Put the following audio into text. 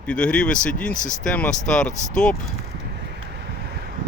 Підогріви сидінь, система старт-стоп.